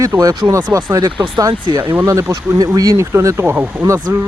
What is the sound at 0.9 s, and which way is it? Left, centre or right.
Speech, right.